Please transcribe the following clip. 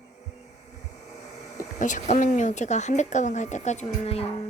잠깐만요. 제가 한백가방 갈 때까지 만나요.